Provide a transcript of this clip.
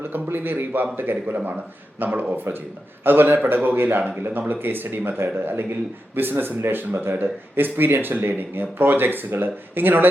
Completely റീവാംപ്ഡ് കരിക്കുലമാണ് നമ്മൾ offer ചെയ്യുന്നത്. അതുപോലെ തന്നെ പെഡഗോഗിയിലാണെങ്കിലും നമ്മൾ case study method അല്ലെങ്കിൽ business simulation method, experiential learning, പ്രോജക്ട്സുകൾ, ഇങ്ങനെയുള്ള.